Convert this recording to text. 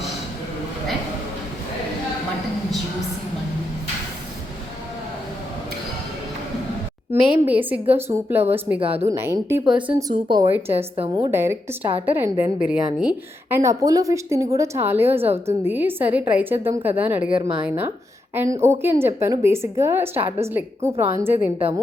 And mutton juicy mandi. మేం బేసిక్గా soup లవర్స్మి కాదు, 90% సూప్ అవాయిడ్ చేస్తాము. Direct starter and then biryani. And Apollo fish తిని కూడా చాలా ఇయర్స్ అవుతుంది. సరే ట్రై చేద్దాం కదా అని అడిగారు మా ఆయన. అండ్ ఓకే అని చెప్పాను. బేసిక్గా స్టార్టర్స్లో ఎక్కువ ప్రాన్సే తింటాము.